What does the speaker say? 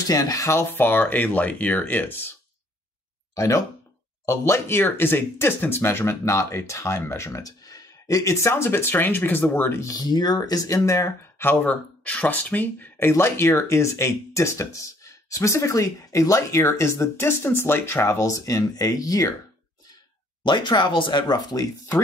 Understand how far a light year is. I know, a light year is a distance measurement, not a time measurement. It sounds a bit strange because the word year is in there. However, trust me, a light year is a distance. Specifically, a light year is the distance light travels in a year. Light travels at roughly